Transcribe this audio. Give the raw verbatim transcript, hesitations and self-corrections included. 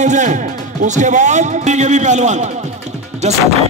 हैं। उसके बाद के भी पहलवान जस्सा जी।